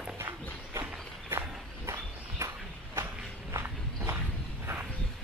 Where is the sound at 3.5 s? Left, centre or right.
Right.